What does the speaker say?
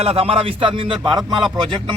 અમારા વિસ્તારની અંદર ભારતમાલા પ્રોજેક્ટ.